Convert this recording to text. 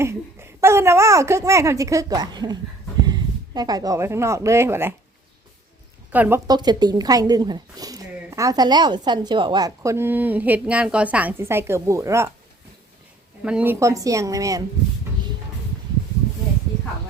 ตื่นนะว่าคึกแม่คำจิคึกว่ะ ได้ข่อยก็ออกไปข้างนอกเลยว่าไร ก่อนบอกตกจะตีนไข่ดึงพุ่นน่ะ เอาซะแล้วฉันจะบอกว่าคนเหตุงานก่อสร้างสิใส่เกือบบูดแล้ว มันมีความเสี่ยงนะแม่น สีขาว